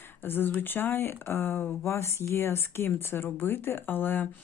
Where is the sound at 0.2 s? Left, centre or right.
Left.